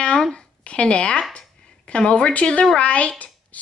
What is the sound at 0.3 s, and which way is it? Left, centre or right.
A woman's voice, left.